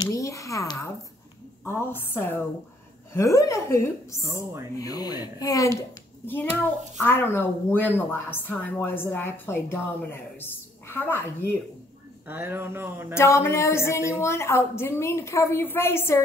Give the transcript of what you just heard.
We have also hula hoops. Oh, I know it. And, you know, I don't know when the last time was that I played dominoes. How about you? I don't know. Dominoes, anyone? Oh, didn't mean to cover your face there.